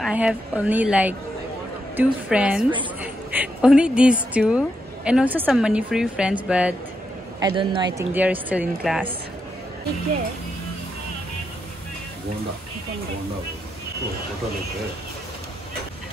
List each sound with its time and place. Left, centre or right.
0.0 s a woman's voice: centre
7.3 s a woman's voice: centre